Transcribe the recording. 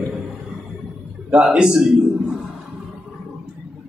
कहा इसलिए।